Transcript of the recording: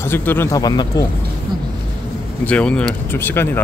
가족들은 다 만났고 이제 오늘 좀 시간이.